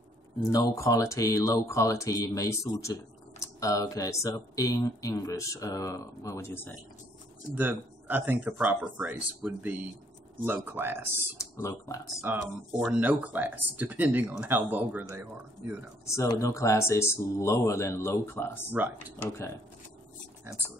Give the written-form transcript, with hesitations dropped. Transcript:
No quality, low quality, 没素质. Okay, so in English, what would you say? I think the proper phrase would be low class. Low class. Or no class, depending on how vulgar they are. So no class is lower than low class. Right. Okay. Absolutely.